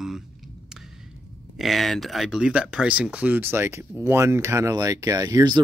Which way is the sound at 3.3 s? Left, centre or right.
Right.